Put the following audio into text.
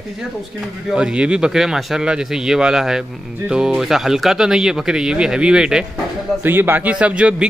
कीजिए तो उसकी भी वीडियो। और ये भी बकरे माशाल्लाह, जैसे ये वाला है तो ऐसा हल्का तो नहीं है बकरे, ये भी हैवी वेट है। तो ये बाकी सब जो बिग।